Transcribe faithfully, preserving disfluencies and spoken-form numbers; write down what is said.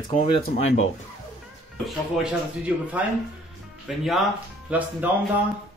Jetzt kommen wir wieder zum Einbau. Ich hoffe, euch hat das Video gefallen. Wenn ja, lasst einen Daumen da.